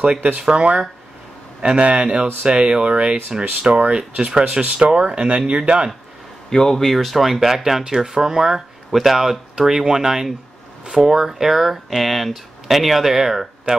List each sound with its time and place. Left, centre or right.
0.4 s speech: right
6.5 s speech: centre
8.9 s speech: centre